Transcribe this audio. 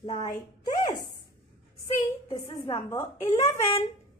Like this. See, this is number 11.